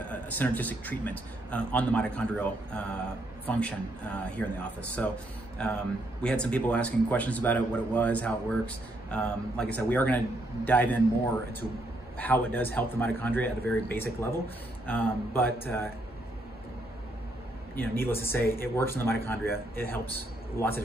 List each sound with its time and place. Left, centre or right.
0.1 s a man's voice: centre
17.7 s speech: centre